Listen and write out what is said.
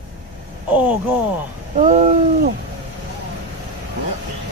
Oh, God. Oh.